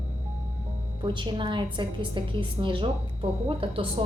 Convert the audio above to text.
Починається якийсь такий сніжок, погода, то.